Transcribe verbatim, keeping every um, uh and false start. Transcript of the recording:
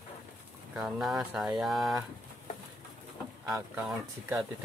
Karena saya akan jika tidak.